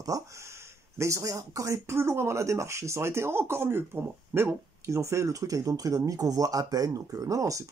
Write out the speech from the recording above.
Pas. Mais ils auraient encore allé plus loin dans la démarche, et ça aurait été encore mieux pour moi. Mais bon, ils ont fait le truc avec Don't Tread on Me qu'on voit à peine, donc non, non, c'est.